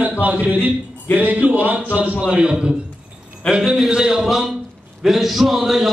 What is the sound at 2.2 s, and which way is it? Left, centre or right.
Speech, centre.